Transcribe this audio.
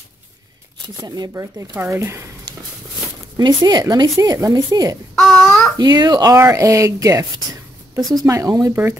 She sent me a birthday card. Let me see it. Let me see it. Let me see it. Aww. You are a gift. This was my only birthday.